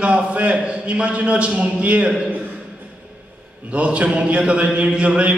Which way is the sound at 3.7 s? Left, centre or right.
Right.